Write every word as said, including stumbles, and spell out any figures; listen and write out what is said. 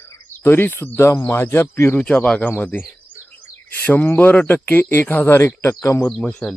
तरीसुद्धा माझ्या पेरूच्या बागामध्ये शंभर टक्के एक हजार एक टक्का मधमाशी आली.